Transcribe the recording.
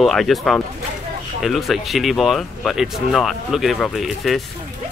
I just found it looks like chili ball, but it's not. Look at it properly. It says